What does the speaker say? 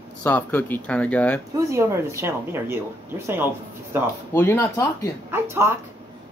Soft cookie kind of guy. Who's the owner of this channel, me or you? You're saying all the stuff. Well, you're not talking. I talk.